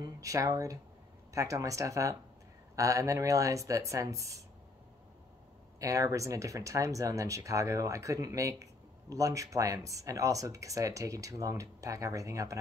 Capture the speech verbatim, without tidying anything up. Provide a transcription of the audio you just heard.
Showered, packed all my stuff up, uh, and then realized that since Ann Arbor's in a different time zone than Chicago, I couldn't make lunch plans, and also because I had taken too long to pack everything up and